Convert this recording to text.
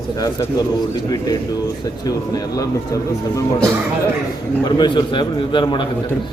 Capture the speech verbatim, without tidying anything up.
ಶಾಸಕರು, ಡಿಪ್ಯೂಟೆಡ್, ಸಚಿವರನ್ನ ಎಲ್ಲರನ್ನೂ ಕರೆದು ಸಭೆ ಮಾಡೋದ್ರಿಂದ ಪರಮೇಶ್ವರ್ ಸಾಹೇಬರು ನಿರ್ಧಾರ ಮಾಡಕತ್ತಾರೆ.